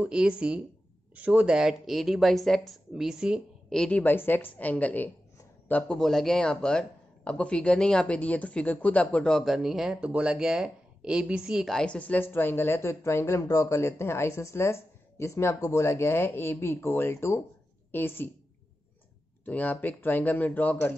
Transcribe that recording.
AC, show that AD bisects BC, AD bisects angle A। तो आपको बोला गया है यहाँ पर, आपको फिगर नहीं यहाँ पे दी है तो फिगर खुद आपको ड्रॉ करनी है। तो बोला गया है ABC एक आइसोसेलेस ट्राइंगल है, तो एक ट्राइंगल हम ड्रॉ कर लेते हैं आइसोसेलेस, जिसमें आपको बोला गया है AB equal to AC। तो यहाँ पे एक ट्राइंगल में ड्रॉ कर।